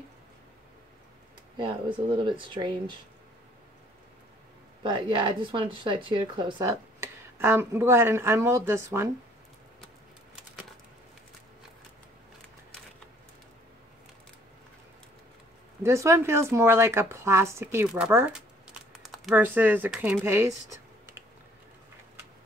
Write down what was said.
Yeah, it was a little bit strange. But yeah, I just wanted to show that to you close up. We'll go ahead and unmold this one. This one feels more like a plasticky rubber versus a cream paste.